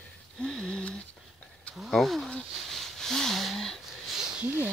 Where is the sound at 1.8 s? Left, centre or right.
Centre.